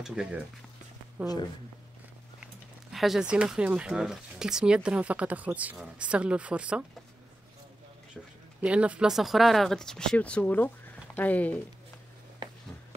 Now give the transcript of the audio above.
حاجة زينة خويا محمد، 300 درهم فقط اخوتي، استغلوا الفرصة. شوف. لأن في بلاصة أخرى راه غادي تمشيو تسولوا. اي.